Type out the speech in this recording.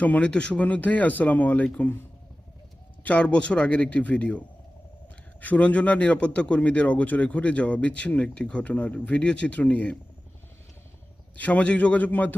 সম্মানিত শুভানুধ্যায়ী, আসসালামু আলাইকুম। 4 বছর আগের একটি ভিডিও, সুরঞ্জনার নিরাপত্তা কর্মীদের অগোচরে ঘটে যাওয়া বিচ্ছিন্ন একটি ঘটনার ভিডিও চিত্র নিয়ে সামাজিক যোগাযোগ মাধ্যম।